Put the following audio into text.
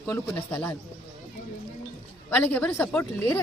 కొనుక్కున్న స్థలాలు. వాళ్ళకి ఎవరు సపోర్ట్ లేరు.